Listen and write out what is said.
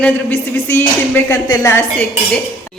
ಏನಾದರೂ ಬಿಸಿ ಬಿಸಿ ತಿನ್ಬೇಕಂತೆಲ್ಲ ಆಸೆ ಆಗ್ತಿದೆ.